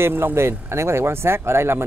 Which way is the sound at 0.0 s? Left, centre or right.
Right.